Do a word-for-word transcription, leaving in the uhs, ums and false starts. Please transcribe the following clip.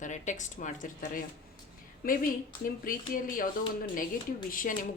Text ಮಾಡ್ತಿರ್ತಾರೆ. May be ನಿಮ್ಮ ಪ್ರೀತಿಯಲ್ಲಿ ಯಾವುದೋ ಒಂದು ನೆಗೆಟಿವ್ ವಿಷಯ ನಿಮಗೆ.